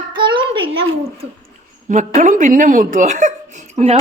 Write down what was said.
മക്കളും പിന്നെ മൂത്തു. മക്കളും പിന്നെ മൂത്തുവോ? ഞാൻ.